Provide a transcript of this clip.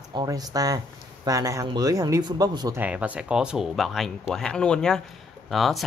Orient Star. Và này hàng mới, hàng new full box của sổ thẻ và sẽ có sổ bảo hành của hãng luôn nhá. Đó.